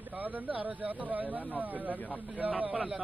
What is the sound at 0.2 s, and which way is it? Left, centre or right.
A man's voice, right.